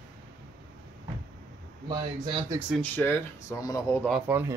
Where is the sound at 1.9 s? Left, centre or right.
Centre.